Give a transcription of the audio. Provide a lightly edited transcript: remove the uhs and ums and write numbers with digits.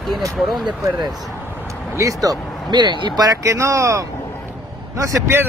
Tiene por dónde perderse. Listo. Miren, y para que no se pierda.